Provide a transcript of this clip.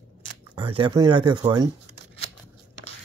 Definitely not this one.